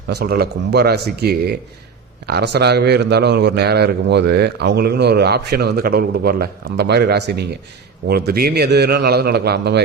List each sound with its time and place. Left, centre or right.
0.1 s a man's voice: right